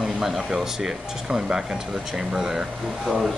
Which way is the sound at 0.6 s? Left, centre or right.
Centre.